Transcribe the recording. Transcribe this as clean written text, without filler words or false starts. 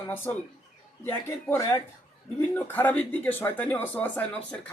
Nasal, যে একের পর এক বিভিন্ন খারাপের দিকে শয়তানি অসহায় নফসের।